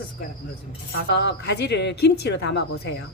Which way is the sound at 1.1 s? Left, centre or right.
Left.